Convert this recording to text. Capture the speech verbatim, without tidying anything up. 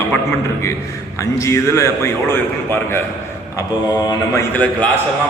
Apartment இருக்குது. அஞ்சு இதில் அப்போ எவ்வளோ இருக்குன்னு பாருங்கள். அப்போ நம்ம இதில் கிளாஸ் எல்லாம்.